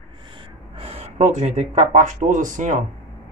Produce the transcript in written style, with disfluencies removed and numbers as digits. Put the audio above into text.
Pronto, gente, tem que ficar pastoso assim, ó.